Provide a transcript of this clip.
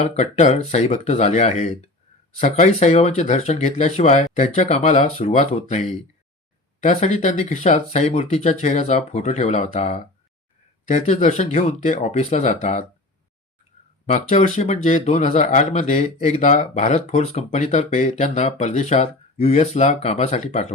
कट्टर साईभक्त झाले आहेत. सकाळी साईबाबांचे दर्शन घेतल्याशिवाय त्यांच्या कामाला सुरुवात होत नाही. त्यासाठी त्यांनी खिशात साईमूर्तीच्या चेहऱ्याचा फोटो ठेवला होता. त्याचे दर्शन घेऊन ते ऑफिसला जातात. मागच्या वर्षी म्हणजे 2008मध्ये एकदा भारत फोर्स कंपनीतर्फे त्यांना परदेशात USला कामासाठी पाठवलं.